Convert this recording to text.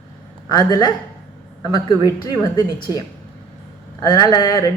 அதில் நமக்கு வெற்றி வந்து நிச்சயம். அதனால்.